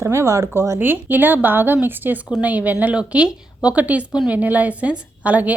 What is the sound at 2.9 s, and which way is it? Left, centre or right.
A woman's voice, centre.